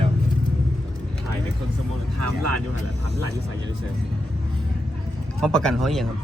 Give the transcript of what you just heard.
ถ่ายในคนสมองถามร้านอยู่หั่นแหละถามร้านอยู่ไสอยู่ไส ของประกันเขาอหย่างครับ